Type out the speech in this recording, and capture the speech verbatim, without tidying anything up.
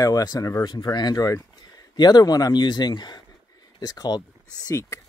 iOS and a version for Android. The other one I'm using is called Seek.